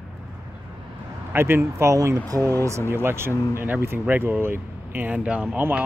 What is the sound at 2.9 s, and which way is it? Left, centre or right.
Speech, right.